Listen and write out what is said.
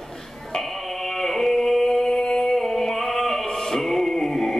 I owe my soul.